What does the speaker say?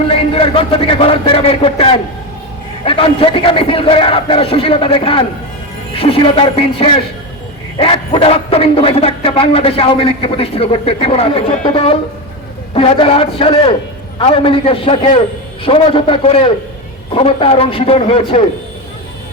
ইন্দুরের গর্ত থেকে গলার ধরে বের করতেন। এখন ঝটিকা মিছিল করে আর আপনারা সুশীলতা দেখান। সুশীলতার দিন শেষ। এক ফোঁটা রক্তবিন্দু বেঁচে থাকতে বাংলাদেশে আওয়ামী লীগকে প্রতিষ্ঠিত করতে দিব না। ছোট্ট দল 2008 সালে আওয়ামী লীগের সাথে সমঝোতা করে ক্ষমতার অংশীদার হয়েছে।